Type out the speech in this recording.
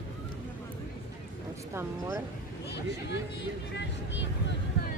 Ось там море.